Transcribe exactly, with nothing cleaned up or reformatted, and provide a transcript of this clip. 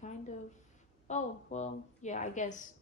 Kind of. Oh, well, yeah, I guess.